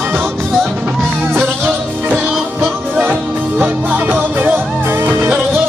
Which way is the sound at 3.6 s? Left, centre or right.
Right.